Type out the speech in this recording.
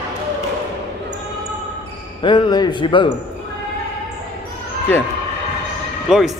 Eligible. Chi è? Loris.